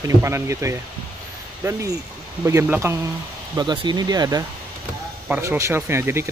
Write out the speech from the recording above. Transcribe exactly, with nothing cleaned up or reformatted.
Penyimpanan gitu ya. Dan di bagian belakang bagasi ini dia ada parcel shelfnya, jadi.